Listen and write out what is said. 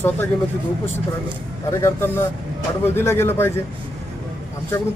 स्वतः गेलो, तिथे उपस्थित राहिलो. कार्यकर्त्यांना पाठबळ दिलं गेलं पाहिजे आमच्याकडून.